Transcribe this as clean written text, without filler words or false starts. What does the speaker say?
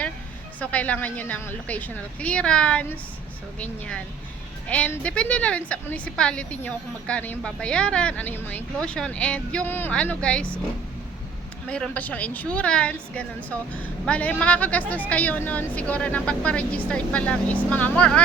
So, kailangan nyo ng locational clearance. So, ganyan. And depende na rin sa municipality nyo kung magkano yung babayaran, ano yung mga inclusion, and yung ano guys, mayroon pa siyang insurance, ganun. So, bale, makakagastos kayo nun siguro ng pagpa-registered pa lang is mga more or